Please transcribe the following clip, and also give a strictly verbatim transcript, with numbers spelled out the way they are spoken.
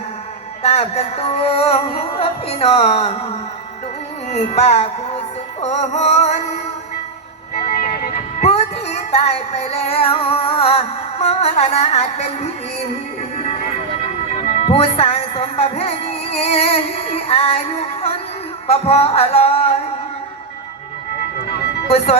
ตามกันตัวพี่น้องลุงป้าผู้สุคน ผู้ที่ตายไปแล้ว มรณะอาจเป็นผี ผู้สร้างสมประเพณีอายุคนประพอลอย กุศล